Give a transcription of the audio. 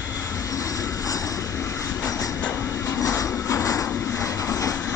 (no speech)